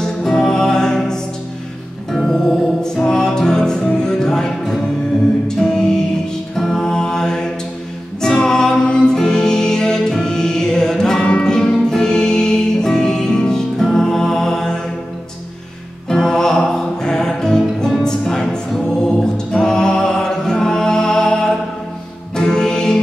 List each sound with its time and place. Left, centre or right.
0.0 s music: centre
6.5 s mantra: centre
8.2 s music: centre
16.1 s music: centre
18.0 s a capella: centre
22.3 s music: centre